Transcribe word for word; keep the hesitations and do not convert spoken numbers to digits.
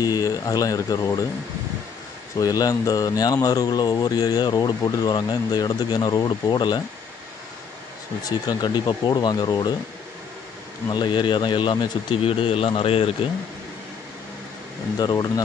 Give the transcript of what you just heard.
அகலம் இருக்குது road. So எல்லாம் இந்த ஞானம் நகருக்குள்ள ஒவ்வொரு ஏரியா ரோடு போட்டுட்டு வராங்க. இந்த இடத்துக்கு என்ன ரோடு போடலை. ஸோ சீக்கிரம் கண்டிப்பாக போடுவாங்க ரோடு. நல்ல ஏரியா தான், எல்லாமே சுற்றி வீடு எல்லாம் நிறைய இருக்குது. இந்த ரோடுன்னு.